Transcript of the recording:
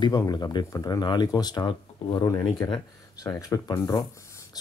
கண்டிப்பாக உங்களுக்கு அப்டேட் பண்ணுறேன். நாளைக்கும் ஸ்டாக் வரும்னு நினைக்கிறேன். ஸோ எக்ஸ்பெக்ட் பண்ணுறோம்.